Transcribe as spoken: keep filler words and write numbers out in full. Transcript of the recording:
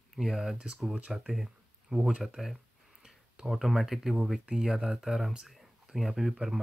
या जिसको वो चाहते हैं वो हो जाता है, तो ऑटोमेटिकली वो व्यक्ति याद आता है आराम से। तो यहाँ पे भी।